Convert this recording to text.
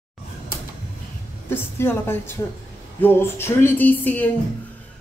This is the elevator. Yours truly DCing.